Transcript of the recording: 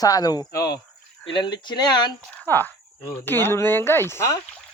Sa ano? Oh, ilan litsi na yan? Ha? Oh, di ba? Kilo na yan, guys. Ha?